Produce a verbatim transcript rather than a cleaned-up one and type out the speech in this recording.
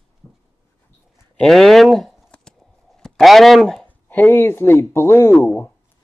And Adam Haseley, blue.